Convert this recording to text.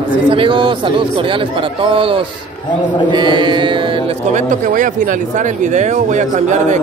Así es, amigos, saludos cordiales para todos. Les comento que voy a finalizar el video, voy a cambiar de